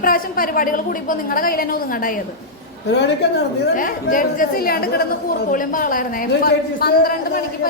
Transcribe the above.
പ്രാവശ്യം പരിപാടികൾ കൂടിയപ്പോ നിങ്ങളുടെ കയ്യിൽ തന്നെ ഒതുങ്ങണ്ടായത്. പരിപാടിയൊക്കെ നടത്തിയത്. ജഡ്ജസ് ഇല്ലാണ്ട് കിടന്ന് കൂർക്കോളിയും ബഹളായിരുന്നേ. 12 മണിക്ക്.